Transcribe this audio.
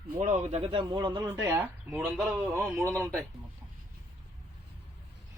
మూడు ఒక దగ్గర దగ్గర 300 ఉంటాయా? 300, 300 ఉంటాయి. మొత్తం.